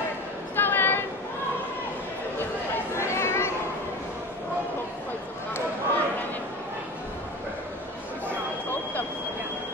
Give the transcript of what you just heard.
Go, Aaron! Tough though. Yeah.